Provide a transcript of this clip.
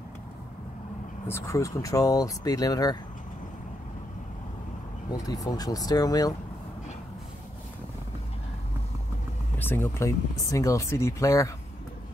There's cruise control, speed limiter, multifunctional steering wheel, your single CD player.